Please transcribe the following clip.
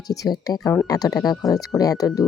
কিছু একটা, কারণ এত টাকা খরচ করে এত দূর।